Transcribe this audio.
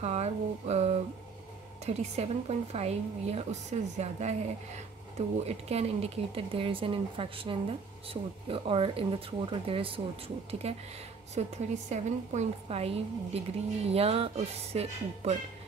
बुखार वो 37.5 या उससे ज़्यादा है तो it can indicate that there is an infection in the sore or in the throat or there is sore throat, ठीक है। सो 37.5 डिग्री या उससे ऊपर।